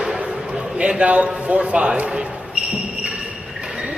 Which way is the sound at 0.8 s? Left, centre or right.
Right.